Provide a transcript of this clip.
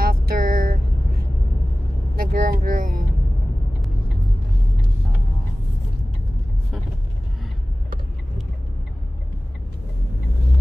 After the groom room.